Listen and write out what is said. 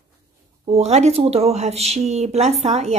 وغادي توضعوها في شي بلاصة.